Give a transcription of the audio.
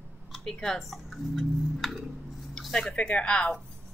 Because if I could figure out.